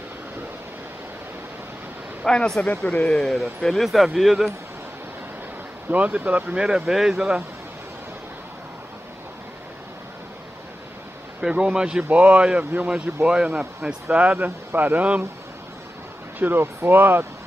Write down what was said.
Vai, nossa aventureira, feliz da vida. E ontem, pela primeira vez, ela pegou uma jiboia, viu uma jiboia na estrada, paramos, tirou foto.